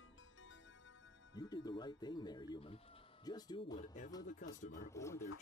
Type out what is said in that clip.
You did the right thing there, human. Just do whatever the customer or their